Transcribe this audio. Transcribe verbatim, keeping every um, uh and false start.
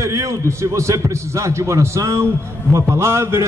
Período, se você precisar de uma oração, uma palavra.